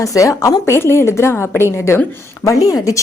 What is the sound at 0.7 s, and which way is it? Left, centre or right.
A woman's voice, left.